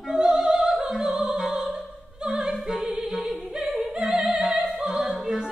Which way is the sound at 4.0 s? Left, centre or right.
Centre.